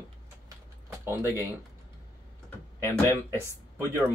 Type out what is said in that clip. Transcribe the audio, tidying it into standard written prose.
on the game, and then put your